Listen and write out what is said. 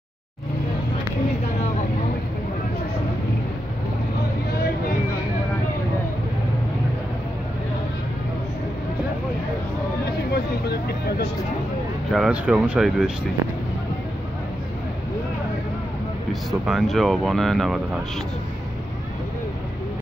کرج، خیابون شهید بهشتی، 25 آبان 98.